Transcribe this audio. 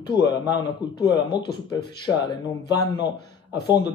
Ma una cultura molto superficiale, non vanno a fondo.